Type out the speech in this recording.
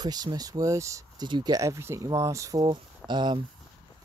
Christmas was. Did you get everything you asked for?